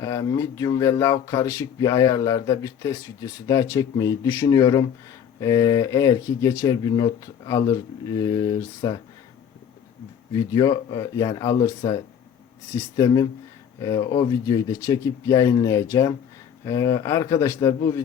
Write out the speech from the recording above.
Medium ve low karışık bir ayarlarda bir test videosu daha çekmeyi düşünüyorum. Eğer ki geçer bir not alırsa video, yani alırsa sistemim, o videoyu da çekip yayınlayacağım. Arkadaşlar bu